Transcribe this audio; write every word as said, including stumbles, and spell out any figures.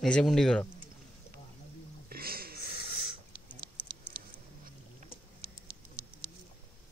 ନିଚେ ମୁଣ୍ଡି କର।